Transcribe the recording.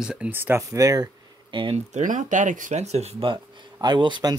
And stuff there, and they're not that expensive, but I will spend